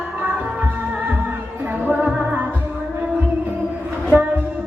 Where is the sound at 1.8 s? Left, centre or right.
Right.